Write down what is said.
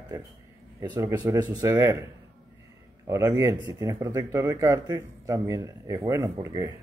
Eso es lo que suele suceder. Ahora bien, si tienes protector de cárter, también es bueno porque